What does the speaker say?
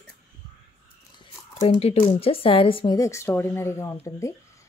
22 inches. Saris మీద ఎక్స్ట్రాడినరీగా ఉంటుంది.